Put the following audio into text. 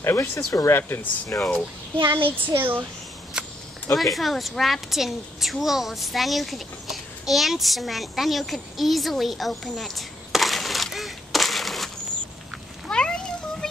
I wish this were wrapped in snow. Yeah, me too. Okay. What if it was wrapped in tools? Then you could, and cement, then you could easily open it. Why are you moving?